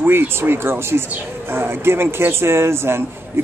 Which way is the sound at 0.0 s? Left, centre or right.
Right.